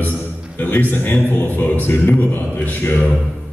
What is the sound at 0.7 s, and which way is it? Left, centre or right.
Speech, left.